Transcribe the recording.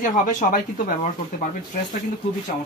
হবে সবাই কিন্তু ব্যবহার করতে পারবে। ড্রেসটা কিন্তু খুবই চমৎকার।